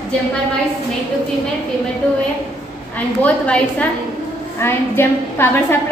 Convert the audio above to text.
Jumper wires male to female, female to male, and both wires are and jump power supply.